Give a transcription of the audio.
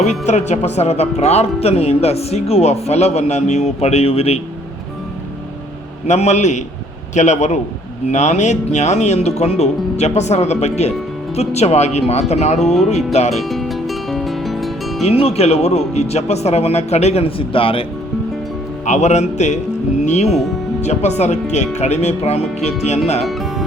ಪವಿತ್ರ ಜಪಸರದ ಪ್ರಾರ್ಥನೆಯಿಂದ ಸಿಗುವ ಫಲವನ್ನು ನೀವು ಪಡೆಯುವಿರಿ. ನಮ್ಮಲ್ಲಿ ಕೆಲವರು ನಾನೇ ಜ್ಞಾನಿ ಎಂದುಕೊಂಡು ಜಪಸರದ ಬಗ್ಗೆ ತುಚ್ಛವಾಗಿ ಮಾತನಾಡುವವರು ಇದ್ದಾರೆ. ಇನ್ನು ಕೆಲವರು ಈ ಜಪಸರವನ್ನು ಕಡೆಗಣಿಸಿದ್ದಾರೆ. ಅವರಂತೆ ನೀವು ಜಪಸರಕ್ಕೆ ಕಡಿಮೆ ಪ್ರಾಮುಖ್ಯತೆಯನ್ನು.